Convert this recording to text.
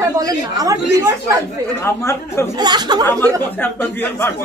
বলেন না, আমার ভিউয়ার্স লাগবে। আমার কথা আপনার ভিউয়ার।